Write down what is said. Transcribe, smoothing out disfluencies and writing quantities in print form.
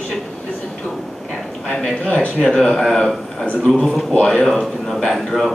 Should listen to Carol. I met her actually as a group of a choir in a Bandra.